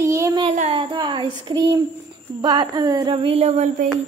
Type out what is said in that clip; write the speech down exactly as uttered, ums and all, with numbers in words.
ये मैं लाया था आइसक्रीम रवि लेवल पे ही।